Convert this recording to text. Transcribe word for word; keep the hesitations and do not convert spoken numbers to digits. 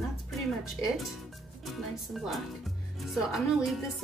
That's pretty much it. Nice and black. So I'm gonna leave this.